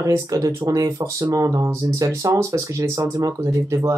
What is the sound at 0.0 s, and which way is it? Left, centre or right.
Speech, right.